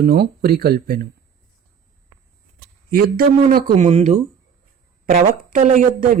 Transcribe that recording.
పురికొల్పెను. యుద్ధమునకు ముందు ప్రవక్తల యొద్ద.